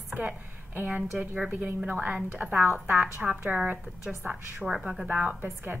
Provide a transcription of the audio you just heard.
Biscuit and did your beginning, middle, end about that chapter, just that short book about Biscuit.